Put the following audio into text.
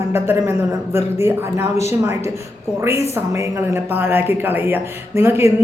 മണ്ടത്തരം എന്ന് പറഞ്ഞാൽ വെറുതെ അനാവശ്യമായിട്ട് കുറേ സമയങ്ങൾ ഇങ്ങനെ പാഴാക്കി കളയുക. നിങ്ങൾക്ക്.